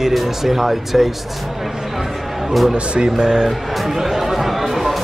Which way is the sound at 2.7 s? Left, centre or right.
Right.